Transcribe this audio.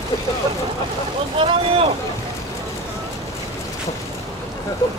사랑해요.